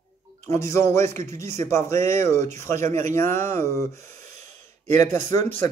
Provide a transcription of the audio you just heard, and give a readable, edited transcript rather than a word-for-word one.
En disant ouais, ce que tu dis c'est pas vrai, tu feras jamais rien. Et la personne, tout